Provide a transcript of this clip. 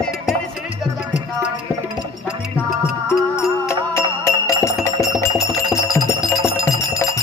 Thirumeni செழித்த Tamil Nadu Tamil Nadu.